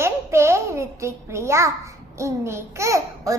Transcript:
என் பேர் ரித்விக் பிரியா. இன்னைக்கு ஒரு